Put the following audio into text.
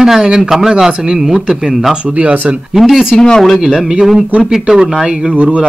நாயகன் கமலஹாசனின் மூத்த பெண் தான் ஸ்ருதிஹாசன். இந்திய சினிமா உலகில மிகவும் குறிப்பிட்ட ஒரு நாயகிகள் ஒருவராக.